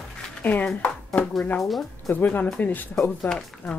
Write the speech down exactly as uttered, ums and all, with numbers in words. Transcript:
And a granola, because we're gonna finish those up. Um,